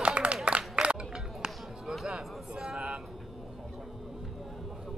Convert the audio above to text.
Go Sam.